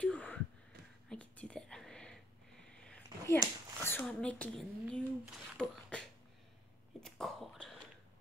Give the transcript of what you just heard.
Do. I can do that. Yeah, so I'm making a new book. It's called.